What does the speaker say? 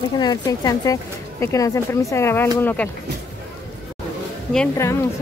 Déjenme ver si hay chance de que nos den permiso de grabar algún local. Ya entramos.